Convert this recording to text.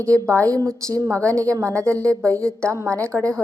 ಬಾಯಿ ಮುಚ್ಚಿ ಮಗನಿಗೆ ಮನದಲ್ಲೇ ಬೈಯುತ್ತ ಮನೆ ಕಡೆ.